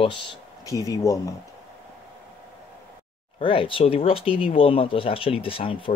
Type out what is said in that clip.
RosTV wall mount. Alright, so the RosTV wall mount was actually designed for